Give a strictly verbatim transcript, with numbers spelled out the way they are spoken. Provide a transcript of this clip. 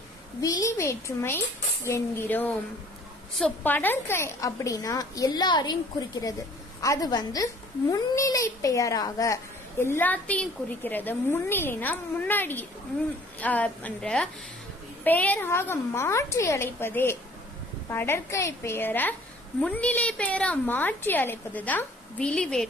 விழி வேற்றுமை என்கிறோம். சோ படற்கை அப்படின்னா எல்லாரையும் குறிக்கிறது. அது வந்து முன்னிலை பெயராக எல்லாத்தையும் குறிக்கிறது. முன்னிலைனா முன்னாடி பண்ற பெயராக மாற்றி அழைப்பதே, படற்கை பெயரை முன்னிலை பெயரா மாற்றி அழைப்பதுதான் விழி.